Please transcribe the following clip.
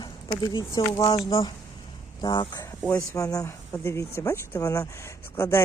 Подивіться уважно. Так, ось вона, подивіться, бачите, вона складає.